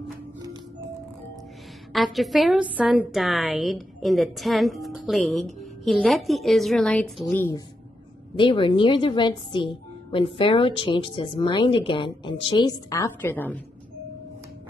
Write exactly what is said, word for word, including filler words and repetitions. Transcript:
After Pharaoh's son died in the tenth plague, he let the Israelites leave. They were near the Red Sea when Pharaoh changed his mind again and chased after them.